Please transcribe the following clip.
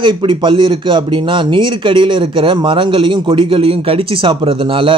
இப்படி பல்லு இருக்கு அப்படின்னா நீருக்கடியில இருக்கிற மரங்களையும் கொடிகளையும் கடிச்சு சாப்பிட்றதுனால.